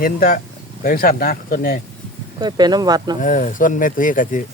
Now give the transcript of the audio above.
เห็นแต่ไปจั่งซั่นนะส่วนใหญ่ เคยไปนำวัดเนาะ เออส่วนแม่ตุ้ยก็สิ